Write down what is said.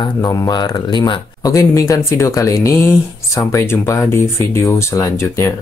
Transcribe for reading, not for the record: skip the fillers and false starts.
nomor 5. Oke, demikian video kali ini. Sampai jumpa di video selanjutnya.